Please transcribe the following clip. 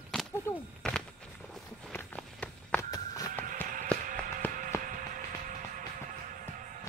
Putu.